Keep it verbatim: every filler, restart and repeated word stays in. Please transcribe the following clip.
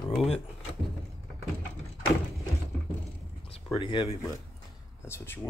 Remove it. It's pretty heavy, but that's what you want.